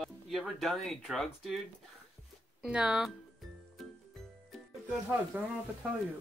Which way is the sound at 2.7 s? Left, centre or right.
Centre.